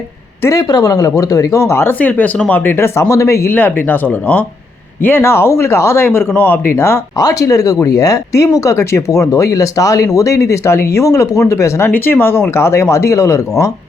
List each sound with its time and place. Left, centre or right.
0.5 s speech: left
2.0 s speech: left
3.5 s speech: left
7.2 s speech: left
11.9 s speech: left